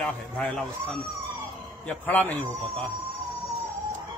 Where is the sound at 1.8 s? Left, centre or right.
Centre.